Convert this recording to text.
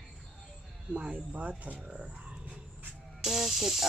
My butter. Get.